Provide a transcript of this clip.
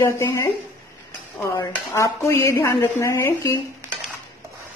जाते हैं। और आपको ये ध्यान रखना है कि।